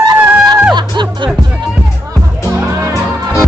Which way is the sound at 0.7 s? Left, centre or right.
Right.